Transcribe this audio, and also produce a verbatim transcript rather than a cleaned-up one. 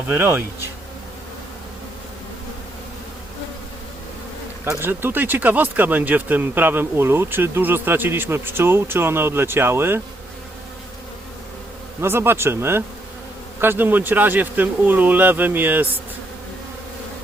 Wyroić. Także tutaj ciekawostka będzie w tym prawym ulu, czy dużo straciliśmy pszczół, czy one odleciały. No zobaczymy. W każdym bądź razie w tym ulu lewym jest